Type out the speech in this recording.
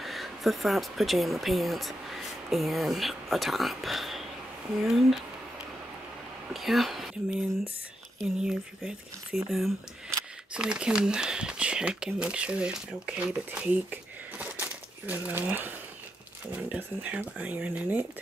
Flip-flops, pajama pants, and a top. And yeah, vitamins in here if you guys can see them, so they can check and make sure they're okay to take, even though one doesn't have iron in it.